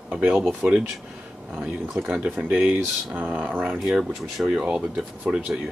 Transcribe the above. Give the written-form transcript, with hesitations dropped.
Available footage. You can click on different days around here, which would show you all the different footage that you